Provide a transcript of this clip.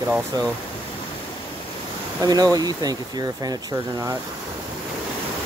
It also. Let me know what you think if you're a fan of chert or not.